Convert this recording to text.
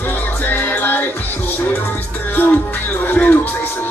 Shoot, shoot.